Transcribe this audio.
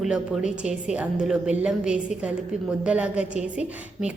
పొడి చేసి అందులో బెల్లం వేసి కలిపి ముద్దలాగా చేసి మీ.